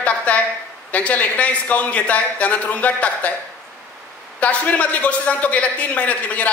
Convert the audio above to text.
टाकताय, त्यांच्या लेखण्या हिसकावून घेताय, त्यांना तुरुंगात टाकताय. काश्मीरमधली गोष्ट सांगतो, गेल्या 3 महिन्यातली, म्हणजे.